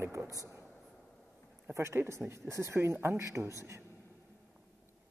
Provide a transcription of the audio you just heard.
Götzen. Er versteht es nicht. Es ist für ihn anstößig.